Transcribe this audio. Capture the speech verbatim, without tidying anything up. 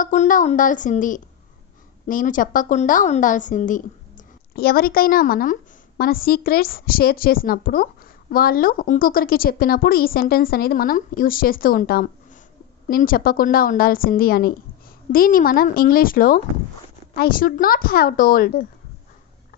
చెప్పకుండా ఉండాల్సింది. నేను చెప్పకుండా ఉండాల్సింది. ఎవరికైనా మనం మన సీక్రెట్స్ షేర్ చేసినప్పుడు వాళ్ళు ఇంకొకరికి చెప్పినప్పుడు ఈ సెంటెన్స్ అనేది మనం యూజ్ చేస్తూ ఉంటాం, నేను చెప్పకుండా ఉండాల్సింది అని. దీన్ని మనం ఇంగ్లీష్లో I should not have told.